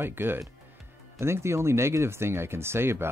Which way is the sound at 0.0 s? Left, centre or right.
Right.